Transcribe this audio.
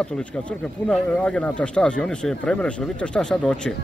Katolička crkva puna agenata Stasi, oni su je premrežili, vidite šta sad hoće.